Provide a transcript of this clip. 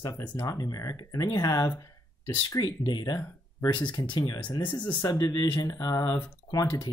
Stuff that's not numeric. And then you have discrete data versus continuous. And this is a subdivision of quantitative.